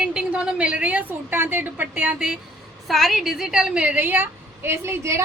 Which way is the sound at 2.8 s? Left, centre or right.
Centre.